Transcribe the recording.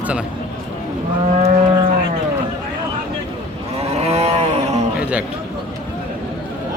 না। এই যে একটা।